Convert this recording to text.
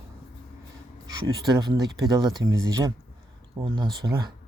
Şu üst tarafındaki pedalı da temizleyeceğim. Ondan sonra.